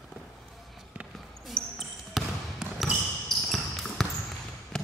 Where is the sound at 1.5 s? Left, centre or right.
Centre.